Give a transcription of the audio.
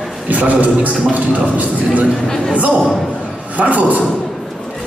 Die Flasche hat nichts gemacht, die darf nicht zu sehen sein. So, Frankfurt.